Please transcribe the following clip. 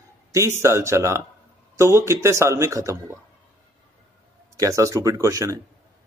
30 साल चला, तो वो कितने साल में खत्म हुआ? कैसा स्टूपिड क्वेश्चन है।